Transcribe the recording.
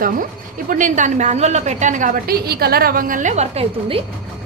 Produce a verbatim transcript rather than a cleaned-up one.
ఇప్పుడు నేను దాన్ని మాన్యువల్లో పెట్టాను కాబట్టి ఈ కలర్ అవ్వగానే వర్క్ అవుతుంది.